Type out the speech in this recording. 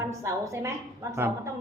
วันเสาร์ใช่ไหมวันเสาร์ก็ต้อง